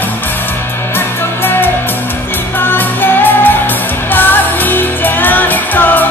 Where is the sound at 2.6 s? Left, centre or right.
Left.